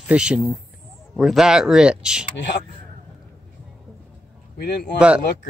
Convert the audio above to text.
Fishing. We're that rich. Yep. We didn't want to look